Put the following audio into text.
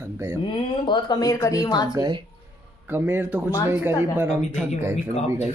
थक गए। बहुत कमेर करी वहाँ से। गए। कमेर तो कुछ नहीं करी पर हम थक गए फिर भी।